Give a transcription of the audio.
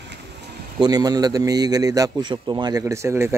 कोणी म्हणलं तर मी ही गली दाखवू शकतो, माझ्याकडे सगळे.